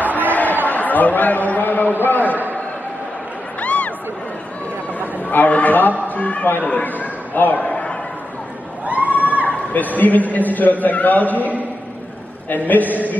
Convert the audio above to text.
All right, all right, all right. Our top two finalists are Miss Stevens Institute of Technology and Miss